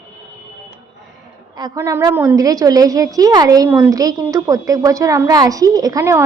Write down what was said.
এখন আমরা মন্দিরে চলে এসেছি, আর এই মন্দিরেই কিন্তু প্রত্যেক বছর আমরা আসি। এখানে।